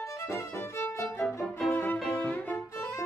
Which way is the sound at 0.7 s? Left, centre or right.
Left.